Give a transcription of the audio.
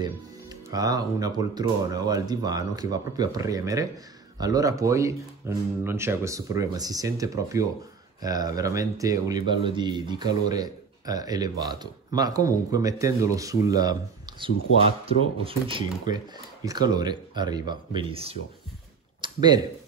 A una poltrona o al divano che va proprio a premere, allora poi non c'è questo problema, si sente proprio veramente un livello di calore elevato. Ma comunque mettendolo sul 4 o sul 5 il calore arriva benissimo. Bene.